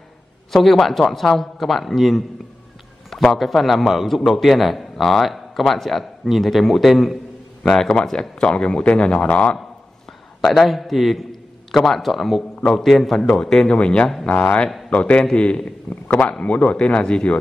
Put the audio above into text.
Sau khi các bạn chọn xong, các bạn nhìn vào cái phần là mở ứng dụng đầu tiên này. Đấy, các bạn sẽ nhìn thấy cái mũi tên này, các bạn sẽ chọn cái mũi tên nhỏ nhỏ đó. Tại đây thì các bạn chọn ở mục đầu tiên phần đổi tên cho mình nhé. Đấy, đổi tên thì các bạn muốn đổi tên là gì thì đổi.